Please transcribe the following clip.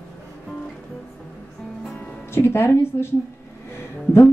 Че, гитару не слышно? Дом.